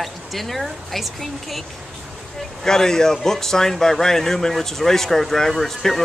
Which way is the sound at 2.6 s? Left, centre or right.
Centre.